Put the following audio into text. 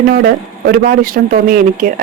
ോട് ഒരുപാട് ഇഷ്ടം തോന്നി എനിക്ക്.